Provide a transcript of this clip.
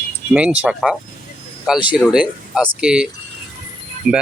Main শাখা কালশী রোডে আজকে।